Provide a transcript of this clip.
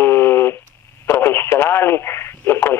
professionali e con